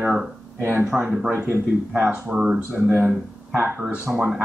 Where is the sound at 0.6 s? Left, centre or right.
Right.